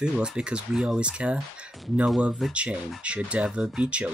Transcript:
Furos because we always care. No other chain should ever be chosen.